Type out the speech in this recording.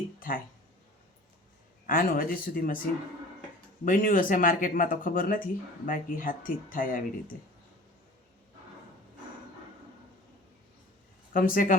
થાય. આનું હજી સુધી મશીન બન્યું હશે માર્કેટમાં તો ખબર નથી, બાકી હાથથી જ થાય આવી રીતે. કમસે કમ.